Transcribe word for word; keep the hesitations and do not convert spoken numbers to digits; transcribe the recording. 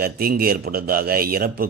தீங்கு ஏற்படுவதாக, இறப்பு.